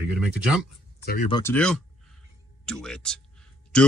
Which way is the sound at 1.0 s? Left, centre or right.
Left.